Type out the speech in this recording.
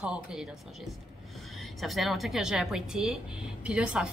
Que les Dansagistes. Ça faisait longtemps que je n'avais pas été. Puis là, ça